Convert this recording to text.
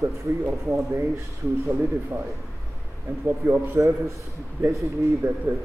3 or 4 days to solidify. And what we observe is basically that the